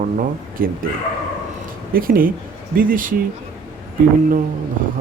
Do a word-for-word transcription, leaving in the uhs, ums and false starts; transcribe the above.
পণ্য কিনতে। এখানে বিদেশি বিভিন্ন।